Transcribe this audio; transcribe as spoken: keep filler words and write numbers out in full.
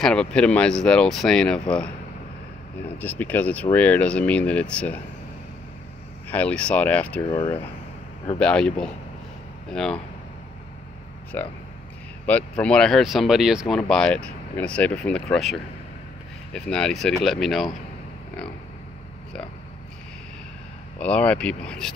Kind of epitomizes that old saying of, uh, you know, just because it's rare doesn't mean that it's uh, highly sought after or, uh, or valuable, you know. So, but from what I heard, somebody is gonna buy it. I'm gonna save it from the crusher. If not, he said he'd let me know. You know. So, well, all right, people. Just